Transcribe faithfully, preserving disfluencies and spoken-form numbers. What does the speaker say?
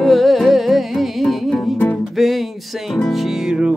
Vem, vem sentir o